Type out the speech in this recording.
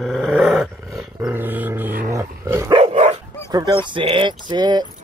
Crypto, sit, sit.